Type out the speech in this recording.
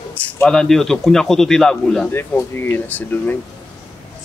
W al andeyò twòp. Kounya kote w te lage w la? M te fè yon vire nan Sendomeng.